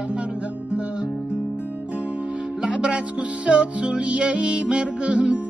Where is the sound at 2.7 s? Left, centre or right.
Right.